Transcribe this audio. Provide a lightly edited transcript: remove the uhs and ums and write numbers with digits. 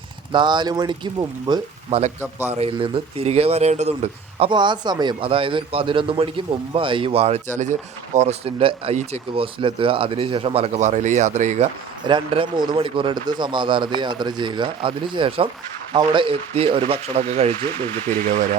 4 മണിക്ക് മുമ്പ് മലക്കപ്പാറയിൽ നിന്ന് തിരികെ വരേണ്ടതുണ്ട്. അപ്പോൾ ആ സമയം, അതായത് ഒരു 11 മണിക്ക് മുമ്പായി വാഴച്ചാൽ ഫോറസ്റ്റിന്റെ ഈ ചെക്ക് പോസ്റ്റിലെത്തുക. അതിനുശേഷം മലക്കപ്പാറയിലേക്ക് യാത്ര ചെയ്യുക. 2.5-3 മണിക്കൂറെടുത്ത് സമാധാനത്തിൽ യാത്ര ചെയ്യുക. അതിനുശേഷം അവിടെ എത്തി ഒരു ഭക്ഷണമൊക്കെ കഴിച്ച് നിങ്ങൾക്ക് തിരികെ വരാം.